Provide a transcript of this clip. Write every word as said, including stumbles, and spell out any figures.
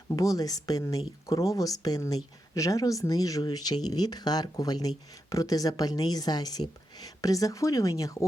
Болеспинний, кровоспинний, жарознижуючий, відхаркувальний, протизапальний засіб. При захворюваннях.